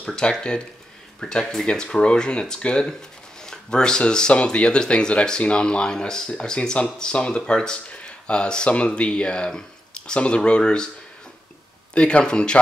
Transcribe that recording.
Protected against corrosion. It's good. Versus some of the other things that I've seen online. I've seen some of the parts, some of the rotors. They come from China.